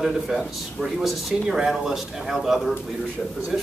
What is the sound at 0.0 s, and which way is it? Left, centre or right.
Speech, centre.